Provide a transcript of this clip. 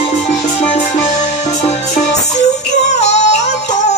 小花。